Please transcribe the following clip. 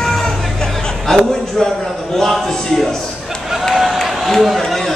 I wouldn't drive around the block to see us. You are my man.